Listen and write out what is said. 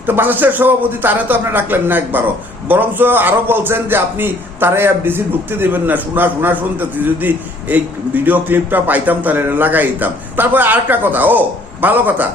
তো বাংলাদেশের সভাপতি তারা তো আপনি রাখলেন না একবারও, বরঞ্চ আরো বলছেন যে আপনি তারে এফডিসি ঢুকতে দেবেন না। শোনা শোনা শুনতেছি, যদি এই ভিডিও ক্লিপটা পাইতাম তাহলে লাগাই দিতাম। তারপরে আরেকটা কথা, ও ভালো কথা।